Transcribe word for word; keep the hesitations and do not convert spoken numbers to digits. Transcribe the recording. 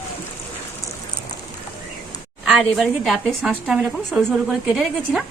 আর এবারে যে ডাবের শাঁসটা আমি এরকম সরু সরু করে কেটে রেখেছিলাম।